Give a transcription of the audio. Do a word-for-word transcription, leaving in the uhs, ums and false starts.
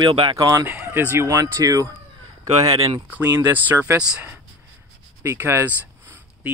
Wheel back on is you want to go ahead and clean this surface because the